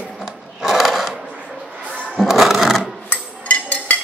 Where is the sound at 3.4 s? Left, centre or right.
Left.